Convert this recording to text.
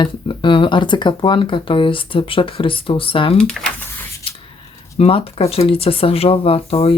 Arcykapłanka to jest przed Chrystusem. Matka, czyli cesarzowa, to